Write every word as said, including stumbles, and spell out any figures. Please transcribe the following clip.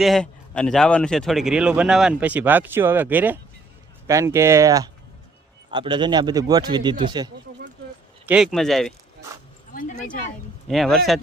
દે અને જવાનું છે થોડીક રીલો બનાવવાની, પછી ભાગશું હવે ઘરે, કારણ કે આપણે જો ને આ બધું ગોઠવી દીધું છે. કેવીક મજા આવી? મજા આવી. હે, વરસાદ.